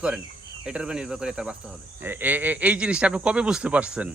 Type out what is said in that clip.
করেন এটার উপর নির্ভর করে তার বাঁচতে হবে। এই জিনিসটা আপনি কবে বুঝতে পারছেন?